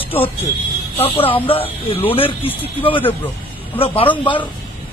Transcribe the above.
হচ্ছে। তারপরে আমরা এই লোনের কিস্তি কিভাবে দেব? আমরা বারংবার।